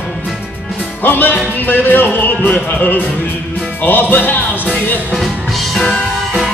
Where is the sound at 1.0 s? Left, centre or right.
Left.